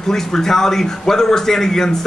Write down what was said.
Police brutality, whether we're standing against